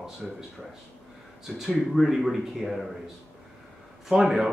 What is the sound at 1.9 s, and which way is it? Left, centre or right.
Speech, centre.